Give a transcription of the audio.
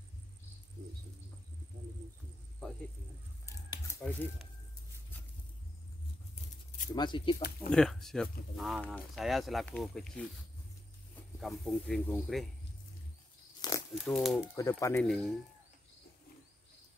Cuma sedikit, Pak. Ya, siap. Nah, saya selaku kecil Kampung Trieng Krueng Kreh, untuk ke depan ini.